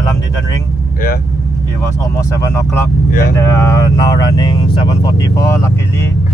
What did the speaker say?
Alarm didn't ring. Yeah. It was almost 7 o'clock. Yeah. And they are now running 7:44, luckily.